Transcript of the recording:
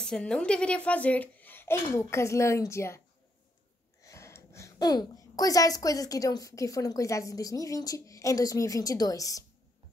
Você não deveria fazer em Lucaslândia. 1. Coisar as coisas que foram coisadas em 2020 em 2022.